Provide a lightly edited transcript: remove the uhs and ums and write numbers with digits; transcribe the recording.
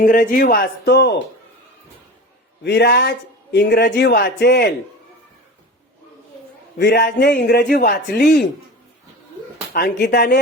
इंग्रजी वाचतो. विराज इंग्रजी वाचेल. विराजने इंग्रजी वाचली. अंकिताने.